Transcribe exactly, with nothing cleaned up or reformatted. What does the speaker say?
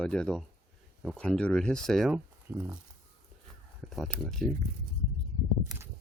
어제도 관주를 했어요. 음, 마찬가지.